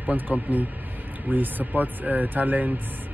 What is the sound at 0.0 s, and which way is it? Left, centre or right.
Speech, right.